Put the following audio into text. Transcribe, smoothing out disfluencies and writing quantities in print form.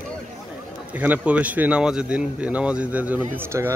এখানে প্রবেশ ফি নামাজের দিন নামাজিদের জন্য 20 টাকা।